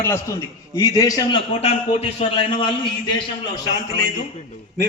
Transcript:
వస్తుంది. ఈ దేశంలో కోటాను కోటీశ్వర్లు అయిన వాళ్ళు ఈ దేశంలో శాంతి లేదు. మేము.